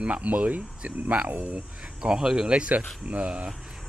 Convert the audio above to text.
Mạo mới, diện mạo có hơi hướng Lexus.